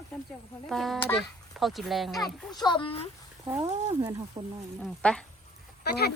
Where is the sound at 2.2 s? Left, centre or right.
Centre.